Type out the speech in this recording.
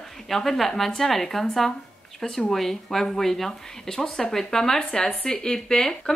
Et en fait la matière elle est comme ça. Je sais pas si vous voyez. Ouais, vous voyez bien. Et je pense que ça peut être pas mal, c'est assez épais. Comme